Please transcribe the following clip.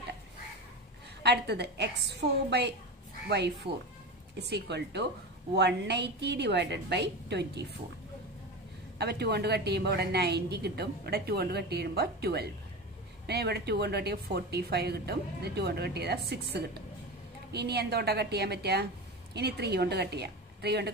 അടുത്തത് x4 by y4 is equal to 180 divided by 24. അപ്പോൾ 2 കൊണ്ട് കട്ട് ചെയ്യുമ്പോൾ ഇവിടെ 90 കിട്ടും. ഇവിടെ 2 കൊണ്ട് കട്ട് ചെയ്യുമ്പോൾ 12. പിന്നെ ഇവിടെ 2 കൊണ്ട് കട്ട് ചെയ്യുമ്പോൾ 45 കിട്ടും. ഇത് 2 കൊണ്ട് കട്ട് ചെയ്താൽ 6 കിട്ടും. ഇനി എന്തുകൊണ്ടാണ് കട്ട് ചെയ്യാൻ പറ്റുക? ഇനി 3 കൊണ്ട് കട്ട് ചെയ്യാം. 3 കൊണ്ട്.